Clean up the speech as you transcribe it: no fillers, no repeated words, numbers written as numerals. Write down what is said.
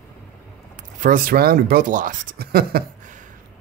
First round, we both lost.